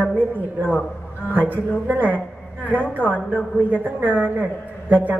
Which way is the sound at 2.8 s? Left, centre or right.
Left.